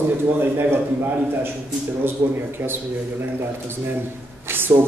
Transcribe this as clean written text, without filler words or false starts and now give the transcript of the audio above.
Van egy negatív állításunk, Peter Osborne, aki azt mondja, hogy a land art az nem.